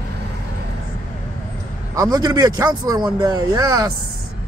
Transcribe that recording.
I'm looking to be a counselor one day, yes.